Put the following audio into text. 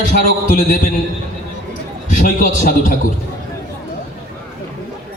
স্মারক তুলে দেবেন সৈকত সাধু ঠাকুর।